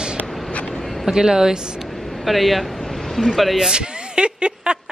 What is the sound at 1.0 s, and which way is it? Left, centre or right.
Speech, right.